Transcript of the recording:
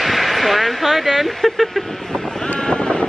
So I'm hiding.